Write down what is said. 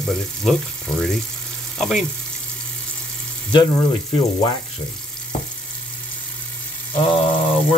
But it looks pretty. I mean, doesn't really feel waxy. Where